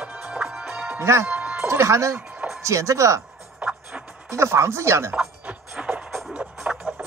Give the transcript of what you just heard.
你看这里还能捡这个一个房子一样的。